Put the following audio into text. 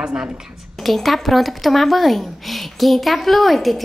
Faz nada em casa. Quem tá pronta pra tomar banho? Quem tá pronta?